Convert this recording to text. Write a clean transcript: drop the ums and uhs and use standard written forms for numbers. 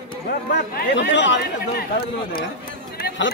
बघ बघ.